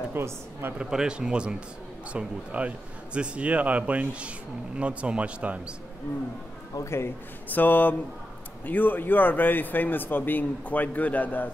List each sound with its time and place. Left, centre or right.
0.1 s a woman's voice: right
0.7 s a man's voice: centre
7.4 s a man's voice: left